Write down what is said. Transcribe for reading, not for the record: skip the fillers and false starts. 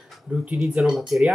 Riutilizzano materiali.